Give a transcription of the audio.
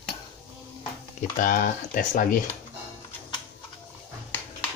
Kita tes lagi.